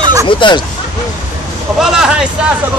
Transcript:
Mutasd! A valahány századok.